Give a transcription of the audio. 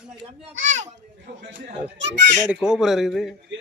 பின்னாடி கோபுரம் இருக்குது.